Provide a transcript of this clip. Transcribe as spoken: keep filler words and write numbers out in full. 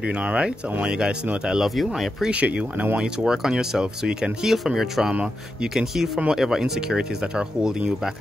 Doing all right. I want you guys to know that I love you, I appreciate you, and I want you to work on yourself so you can heal from your trauma, you can heal from whatever insecurities that are holding you back.